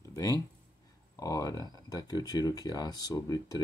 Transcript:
Tudo bem? Ora, daqui eu tiro que A sobre 3.